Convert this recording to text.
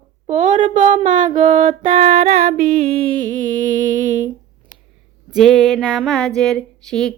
পড়ব মাগো তারাবি। যে নামাজের।